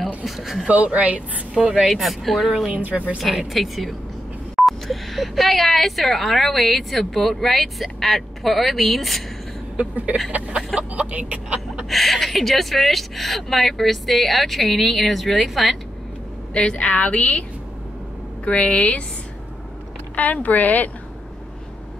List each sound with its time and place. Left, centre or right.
0.2 s speech: centre
0.8 s a woman's voice: right
1.5 s speech: centre
1.9 s speech: centre
2.7 s a woman's voice: right
3.5 s speech: centre
10.5 s speech: right
11.9 s speech: centre
16.5 s a woman's voice: left
16.9 s a woman's voice: left
20.2 s speech: left